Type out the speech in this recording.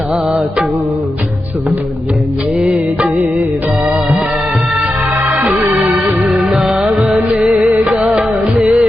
నాకు శూన్యమే దేవా, నీవు నావనేగానే.